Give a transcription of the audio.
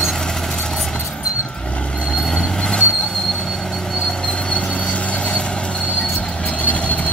(no speech)